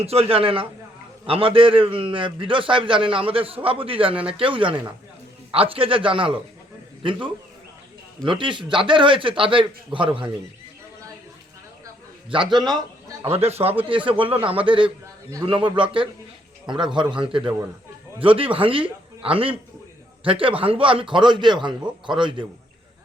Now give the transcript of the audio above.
অঞ্চল জানে না, আমাদের বিডিও সাহেব জানে না, আমাদের সভাপতি জানে না, কেউ জানে না। আজকে যে জানালো, কিন্তু নোটিশ যাদের হয়েছে তাদের ঘর ভাঙেনি। যার জন্য আমাদের সভাপতি এসে বললো না, আমাদের এই 2 নম্বর ব্লকের আমরা ঘর ভাঙতে দেব না। যদি ভাঙি আমি থেকে ভাঙবো, আমি খরচ দিয়ে ভাঙবো, খরচ দেবো।